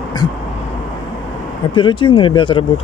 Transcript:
Оперативно ребята работают.